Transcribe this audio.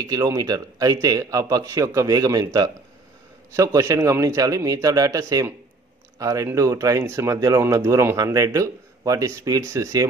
Kilometre అయితే ఆ పక్షి యొక్క వేగం ఎంత? సో క్వశ్చన్ గమనించాలి, మిగతా డేటా సేమ్. ఆ రెండు ట్రైన్స్ మధ్యలో ఉన్న దూరం 100, వాటి స్పీడ్స్ సేమ్.